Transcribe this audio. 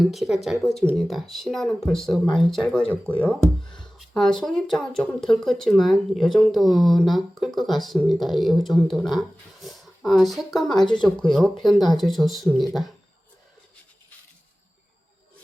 키가 짧아집니다. 신화는 벌써 많이 짧아졌고요. 송잎장은 조금 덜 컸지만 이 정도나 클 것 같습니다. 이 정도나. 색감 아주 좋고요. 편도 아주 좋습니다.